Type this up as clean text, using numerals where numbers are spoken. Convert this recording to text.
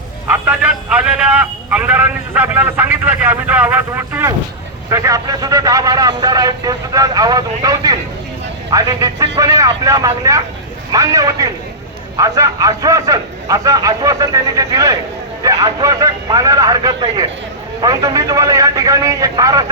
आताच्या आलेल्या आमदारांनी जसं आपल्याला सांगितलं की आम्ही जो आवाज उठवू, तसे आपले सुद्धा 10-12 आमदार आहेत, ते सुद्धा आवाज उठवतील आणि निश्चितपणे आपल्या मागण्या मान्य होतील, असं आश्वासन त्यांनी जे दिलंय ते आश्वासन मानायला हरकत नाहीये. परंतु मी तुम्हाला या ठिकाणी एक महाराष्ट्र.